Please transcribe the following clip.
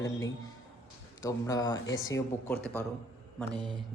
নেই, তোমরা এসেও বুক করতে পারো, মানে।